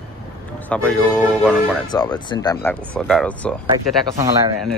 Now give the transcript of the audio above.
सबै यो गर्नुपर्ने छ। अब एकछिन टाइम लाग्छ, गाह्रो छ। बाइक चाहिँ ट्याक्कसँग लगाएर यहाँनिर।